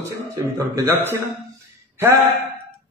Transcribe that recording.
সে বিতর্কে যাচ্ছি না। হ্যাঁ,